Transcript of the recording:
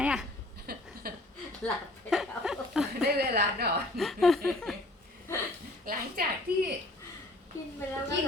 อ่ะ หลับไปแล้ว ได้เวลานอน หลังจากที่ กินไปแล้ว กิน